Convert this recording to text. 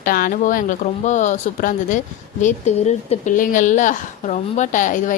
அனுபவம் எங்களுக்கு ரொம்ப சூப்பராக இருந்தது. வேர்த்து விறுவிறுத்து பிள்ளைங்கள்லாம் ரொம்ப இதுவாக.